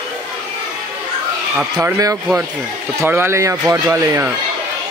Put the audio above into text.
आप थर्ड में हो, फोर्थ में? तो थर्ड वाले यहाँ, फोर्थ वाले यहाँ।